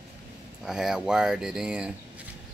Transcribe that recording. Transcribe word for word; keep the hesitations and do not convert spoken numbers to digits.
I had wired it in.